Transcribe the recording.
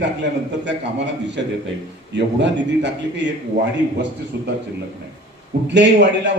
टाकल्यानंतर त्या कामाला दिशा देता येईल. एवढा निधी टाकले की एक वाडी वस्ती सुद्धा शिल्लक नाही कुठल्याही वाडीला.